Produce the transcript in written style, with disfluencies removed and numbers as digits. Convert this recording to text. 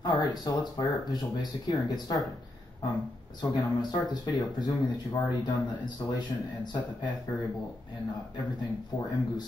Alrighty, so let's fire up Visual Basic here and get started. So again, I'm going to start this video presuming that you've already done the installation and set the path variable and everything for EMGOOSE